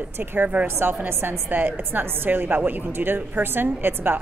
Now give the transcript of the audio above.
Take care of yourself in a sense that it's not necessarily about what you can do to a person, it's about